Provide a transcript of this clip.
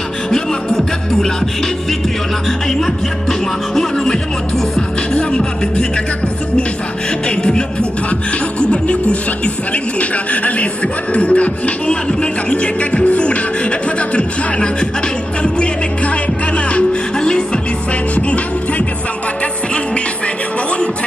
Lomakukadula ividiyo yona ayimaki yaduma umalume yamothusa lambambe phika kakwazi ukubuva and nophupha akuba negusha izala ingcuka alisi waduka umalume ngamyeka ngafuna ephathatha mtshana abendicela ubuyele ekhaya ekanani alizalise ngamthenge zambadazela undibize.